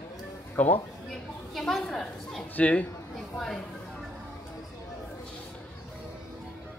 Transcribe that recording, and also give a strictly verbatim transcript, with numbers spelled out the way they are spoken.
¿Cómo? ¿Quién va a entrar? Sí.